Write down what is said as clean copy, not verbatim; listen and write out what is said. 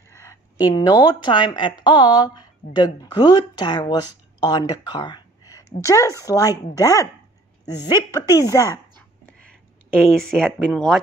In no time at all, the good tire was on the car. Just like that, zippity zap. AC had been watching.